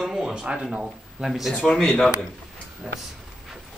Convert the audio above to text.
I don't know. Let me check. It's for me, love him. Yes.